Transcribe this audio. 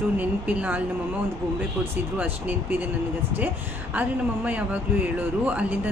ನೆನಪಿಲ್ಲ. ಅಲ್ಲಿ ನಮ್ಮಮ್ಮ ಒಂದು ಗೊಂಬೆ ಕೊಡಿಸಿದ್ರು, ಅಷ್ಟು ನೆನಪಿದೆ ನನಗಷ್ಟೇ. ಆದರೆ ನಮ್ಮಮ್ಮ ಯಾವಾಗಲೂ ಹೇಳೋರು ಅಲ್ಲಿಂದ.